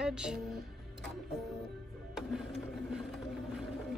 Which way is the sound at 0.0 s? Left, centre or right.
Centre.